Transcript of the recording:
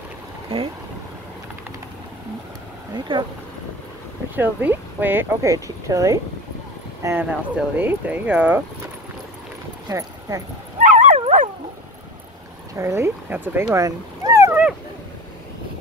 Okay. There you go. Sylvie. Wait, okay, Tilly. And now Sylvie. There you go. Here, here. Charlie, that's a big one.